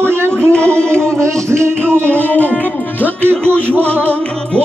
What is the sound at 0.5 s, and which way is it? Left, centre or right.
Music, left.